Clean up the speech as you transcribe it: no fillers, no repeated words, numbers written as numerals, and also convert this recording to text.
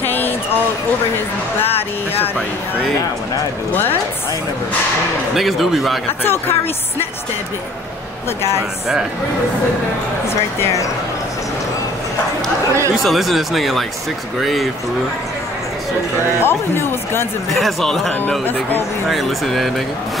Chains all over his body. That shit probably fake. Not when I do it. What? I ain't never seen it. Niggas do be rocking. I told Kyrie snatch that bit. Look, guys. That. He's right there. We used to listen to this nigga in like 6th grade, fool. Shit crazy. All we knew was Guns and That's all I know, nigga. That's all we knew. I ain't listening to that nigga.